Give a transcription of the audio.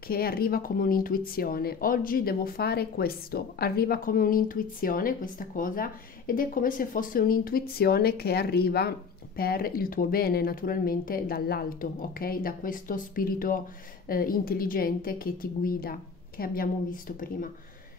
Che arriva come un'intuizione. Oggi devo fare questo, arriva come un'intuizione questa cosa ed è come se fosse un'intuizione che arriva per il tuo bene, naturalmente dall'alto, ok? Da questo spirito intelligente che ti guida, che abbiamo visto prima.